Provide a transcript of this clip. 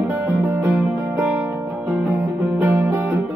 (no speech)